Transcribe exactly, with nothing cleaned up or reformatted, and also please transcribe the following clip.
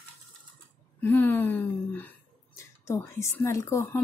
हम्म तो इस नल को हम।